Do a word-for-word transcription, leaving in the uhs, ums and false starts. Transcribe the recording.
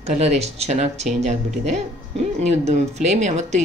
Colour ಎಷ್ಟು ಚೆನ್ನಾಗಿ change ಆಗಿಬಿಟ್ಟಿದೆ. ನೀವು ಫ್ಲೇಮ್ ಯಾವತ್ತೂ.